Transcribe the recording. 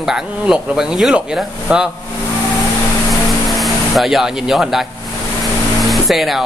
Bản luật rồi bản dưới luật vậy đó, không? Rồi giờ nhìn vô hình đây, xe nào?